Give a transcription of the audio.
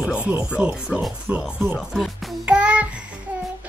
Flor, flor, flor, flor, flor, flor.